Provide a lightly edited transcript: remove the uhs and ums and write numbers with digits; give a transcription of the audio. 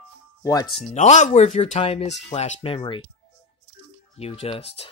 What's not worth your time is flash memory. You just